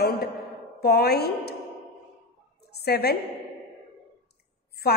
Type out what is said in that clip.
0.75.